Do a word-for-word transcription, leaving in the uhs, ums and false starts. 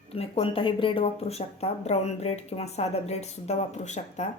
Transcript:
तुम्ही कोणताही ब्रेड वापरू शकता, ब्राऊन ब्रेड किंवा साधा ब्रेडसुद्धा वापरू शकता.